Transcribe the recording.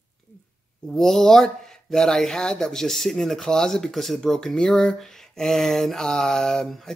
wall art that I had that was just sitting in the closet because of the broken mirror. And I